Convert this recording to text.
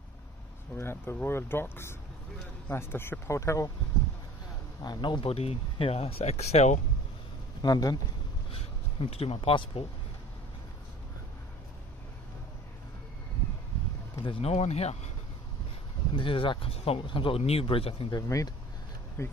So we're at the Royal Docks. That's the Ship Hotel. Nobody here. That's Excel, London. I need to do my passport. But there's no one here. And this is like some sort of new bridge I think they've made.